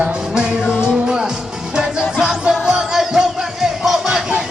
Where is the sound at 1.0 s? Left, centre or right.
Centre.